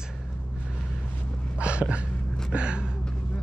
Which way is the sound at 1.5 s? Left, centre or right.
Right.